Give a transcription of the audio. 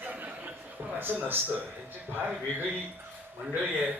पण असं नसतं. यांची फार वेगळी मंडळी आहे.